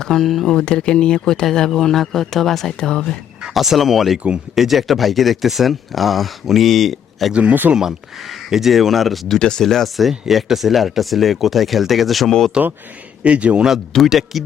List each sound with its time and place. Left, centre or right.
0.0 s a man's voice: centre
0.4 s a man's voice: centre
2.7 s a man's voice: centre
3.4 s speech: centre
7.3 s speech: right
7.8 s speech: centre
9.4 s speech: centre
12.6 s speech: centre
14.1 s speech: centre